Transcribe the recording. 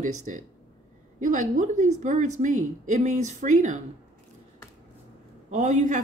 Noticed it. You're like, what do these birds mean? It means freedom. All you have